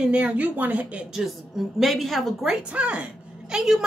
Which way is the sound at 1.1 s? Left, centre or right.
Centre.